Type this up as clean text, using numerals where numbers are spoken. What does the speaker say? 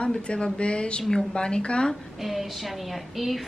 בצבע בז' מאורבניקה, שאני אעיף.